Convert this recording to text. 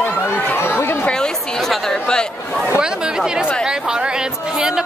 We can barely see each other, but we're in the movie theater for Harry Potter, and it's pandemonium.